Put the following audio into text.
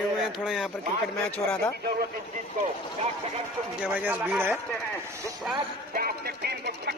हुए हैं थोड़ा यहाँ पर क्रिकेट मैच हो रहा था, जबरदस्त भीड़ है।